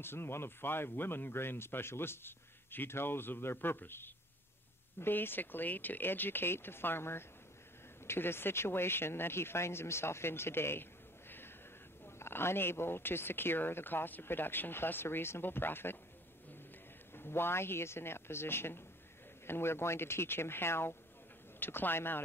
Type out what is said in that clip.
One of five women grain specialists, she tells of their purpose. Basically, to educate the farmer to the situation that he finds himself in today, unable to secure the cost of production plus a reasonable profit, why he is in that position, and we're going to teach him how to climb out.